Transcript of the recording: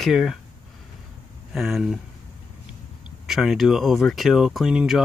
Here and trying to do an overkill cleaning job.